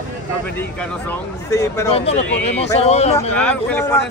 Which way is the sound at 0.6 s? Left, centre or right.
Centre.